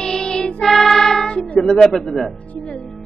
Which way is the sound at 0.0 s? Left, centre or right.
Centre.